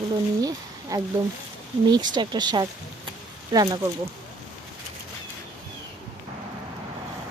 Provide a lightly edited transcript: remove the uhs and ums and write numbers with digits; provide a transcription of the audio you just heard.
নিয়ে একদম মিক্সড একটা শাক রান্না করব।